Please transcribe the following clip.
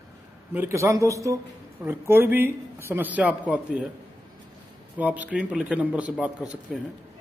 मेरे किसान दोस्तों, अगर कोई भी समस्या आपको आती है तो आप स्क्रीन पर लिखे नंबर से बात कर सकते हैं।